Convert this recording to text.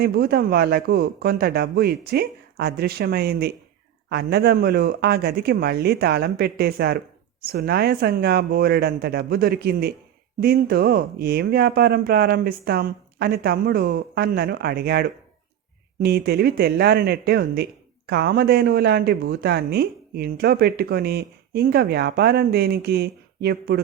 భూతం వాళ్లకు కొంత డబ్బు ఇచ్చి అదృశ్యమైంది. అన్నదమ్ములు ఆ గదికి మళ్ళీ తాళం పెట్టేశారు. సునాయసంగా బోలెడంత డబ్బు దొరికింది. దీంతో ఏం వ్యాపారం ప్రారంభిస్తాం అని తమ్ముడు అన్నను అడిగాడు. నీ తెలివి తెల్లారినట్టే ఉంది. కామధేనువు లాంటి భూతాన్ని ఇంట్లో పెట్టుకొని ఇంకా వ్యాపారం దేనికి? ఎప్పుడు